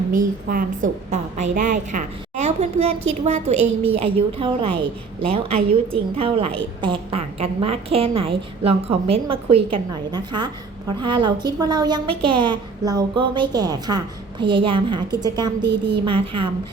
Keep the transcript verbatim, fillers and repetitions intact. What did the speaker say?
มีความสุขต่อไปได้ค่ะ แล้วเพื่อนๆคิดว่าตัวเองมีอายุเท่าไหร่ แล้วอายุจริงเท่าไหร่ แตกต่างกันมากแค่ไหน ลองคอมเมนต์มาคุยกันหน่อยนะคะ เพราะถ้าเราคิดว่าเรายังไม่แก่ เราก็ไม่แก่ค่ะ พยายามหากิจกรรมดีๆ มาทำ